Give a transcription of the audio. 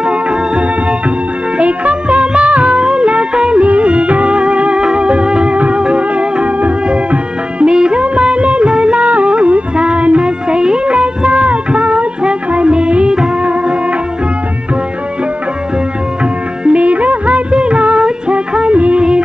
एकान्तमा आउला भनेर। मेरो मन ललाउँछ नसै नसा छाउँछ भनेर। मेरो हजुर आउँछ भनेर।